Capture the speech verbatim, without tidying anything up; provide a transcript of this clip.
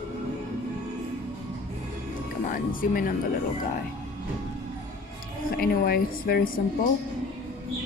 Come on, zoom in on the little guy. So anyway, it's very simple.